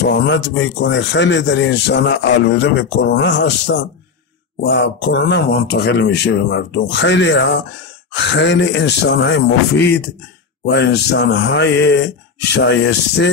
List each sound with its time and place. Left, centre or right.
0.0 s speech: left